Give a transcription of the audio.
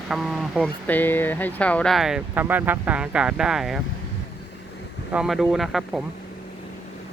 ทำโฮมสเตย์ให้เช่าได้ทำบ้านพักต่างอากาศได้ครับ ลองมาดูนะครับผม